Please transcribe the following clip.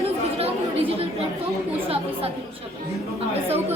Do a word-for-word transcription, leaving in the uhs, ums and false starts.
ગુજરાતનું digital platform હું છું આપની સાથે નિશા. આપણે સૌ.